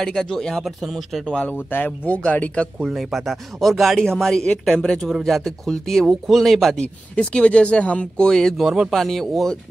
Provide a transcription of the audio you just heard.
गाड़ी का जो यहाँ पर थर्मोस्टेट वाल्व होता है वो गाड़ी का खुल नहीं पाता और गाड़ी हमारी एक टेम्परेचर पर जाते खुलती है, वो खुल नहीं पाती। इसकी वजह से हमको ये नॉर्मल पानी वो।